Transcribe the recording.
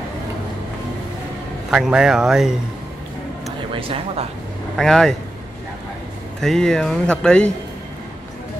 Thằng mẹ ơi. Thầy quay sáng quá ta. Thằng ơi. Thì thịt đi.